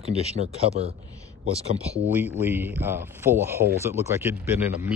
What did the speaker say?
Conditioner cover was completely full of holes. It looked like it'd been in a